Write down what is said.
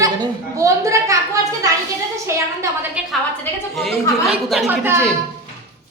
বন্ধুরা, কাকু আজকে দাড়ি কেটেছে, সেই আনন্দে আমাদেরকে খাওয়াচ্ছে। দেখেছো কত খাবার? এই যে কাকু দাড়ি কেটেছে।